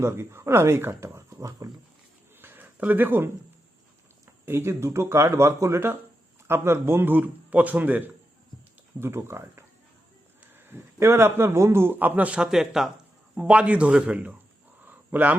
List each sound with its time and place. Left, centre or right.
0.0 s speech: right
2.4 s a sound: right
4.3 s a man's voice: right
9.0 s speech: right
11.0 s a man's voice: right; by 12.9 s centre
13.3 s a man's voice: centre
14.8 s a sound: right